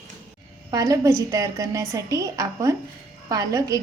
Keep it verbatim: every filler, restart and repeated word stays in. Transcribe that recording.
पालक भजी तयार करण्यासाठी आपण पालक एक.